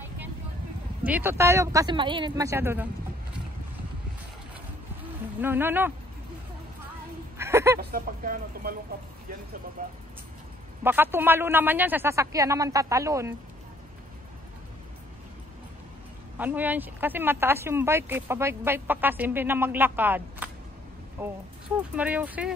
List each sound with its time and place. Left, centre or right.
1.0 s a man's voice: centre
5.4 s speech: centre
7.3 s a sound: centre
7.8 s speech: right
9.8 s speech: right
10.8 s a man's voice: centre
16.3 s a man's voice: centre